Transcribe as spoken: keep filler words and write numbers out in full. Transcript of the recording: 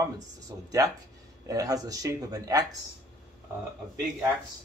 It's so a deck. It has the shape of an X, uh, a big X.